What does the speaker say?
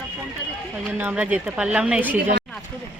ওই জন্য আমরা যেতে পারলাম না এই সিজন।